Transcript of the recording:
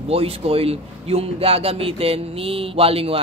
Voice coil yung gagamitin ni Waling.